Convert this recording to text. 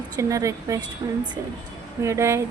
చిన్న request friends, video.